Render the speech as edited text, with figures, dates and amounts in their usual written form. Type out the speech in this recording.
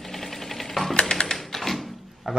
Agora